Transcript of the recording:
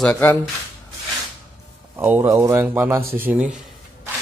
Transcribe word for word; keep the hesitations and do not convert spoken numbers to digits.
Rasakan aura-aura yang panas di sini.